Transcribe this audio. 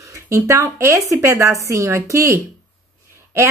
Então, esse pedacinho aqui é